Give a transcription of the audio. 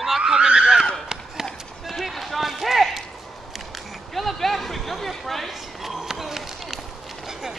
Not come in the driveway. Hit, Deshaun, hit! Get on the backswing, don't be afraid.